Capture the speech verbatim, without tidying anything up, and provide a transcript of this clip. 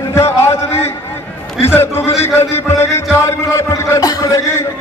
आज नहीं, इसे दुगनी करनी पड़ेगी, चार गुना करनी पड़ेगी।